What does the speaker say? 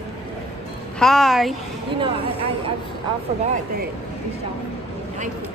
Hi. You know, I forgot that it's y'all.